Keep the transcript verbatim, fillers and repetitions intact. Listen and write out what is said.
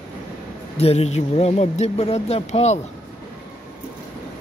Derici bura ama de burada pahalı.